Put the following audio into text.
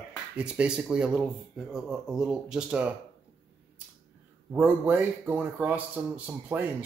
It's basically a little, just a roadway going across some plains.